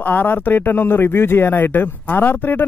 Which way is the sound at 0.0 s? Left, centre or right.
Left.